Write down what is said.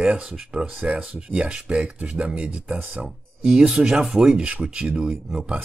Diversos processos e aspectos da meditação. E isso já foi discutido no passado.